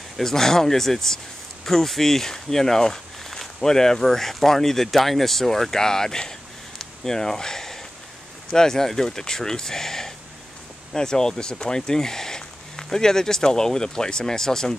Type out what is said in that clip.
As long as it's poofy, you know, whatever, Barney the dinosaur god, you know. That has nothing to do with the truth. That's all disappointing. But yeah, they're just all over the place. I mean, I saw some